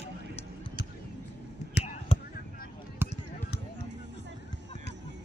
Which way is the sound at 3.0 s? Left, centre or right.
Centre.